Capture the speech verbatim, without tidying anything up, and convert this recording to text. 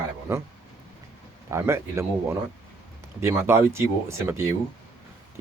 တယ်ပေါ့နော်ဒါပေမဲ့ဒီလိုမျိုးပေါ့နော်အပြင်မှာသွားပြီးကြည့်ဖို့အဆင်မပြေဘူး။